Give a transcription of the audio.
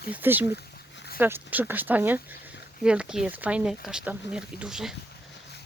Jesteśmy przy kasztanie. Wielki jest fajny kasztan, wielki, duży.